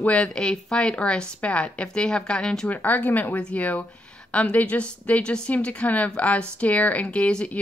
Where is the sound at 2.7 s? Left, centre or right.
Left.